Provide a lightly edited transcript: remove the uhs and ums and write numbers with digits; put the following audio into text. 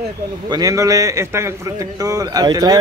Poniéndole, está en el protector al teléfono.